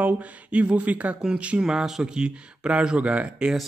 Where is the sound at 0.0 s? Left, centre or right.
Centre.